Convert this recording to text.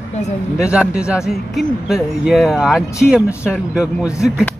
እንደዛ እንደዛ ግን የአንቺ የምትሰሪው ደግሞ ዝግ።